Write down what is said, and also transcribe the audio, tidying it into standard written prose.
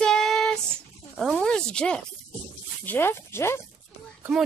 Where's Jeff? Jeff? Jeff? Come on.